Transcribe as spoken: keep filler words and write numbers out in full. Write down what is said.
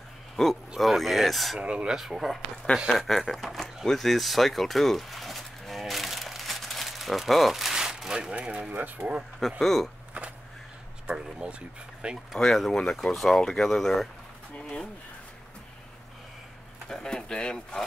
Oh, oh Batman. Yes. I don't know who that's for. With his cycle too. And uh-huh. Nightwing, I don't know who that's for. Uh-huh. It's part of the multi thing. Oh yeah, the one that goes all together there. And Batman Damned.